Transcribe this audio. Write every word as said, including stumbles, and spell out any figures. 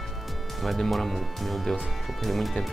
Vai demorar muito, meu Deus, vou perder muito tempo.